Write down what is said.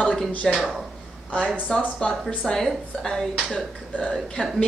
Public in general. I have a soft spot for science. I took